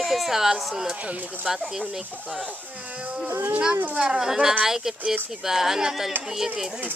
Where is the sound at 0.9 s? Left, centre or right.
Right.